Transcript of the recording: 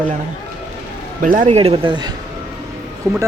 ಅಣ್ಣ, ಬಳ್ಳಾರಿ ಗಾಡಿ ಬರ್ತದೆ. ಕುಮಟಾ.